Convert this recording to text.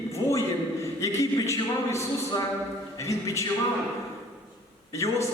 Воїн, який бичував Ісуса, він бичував його.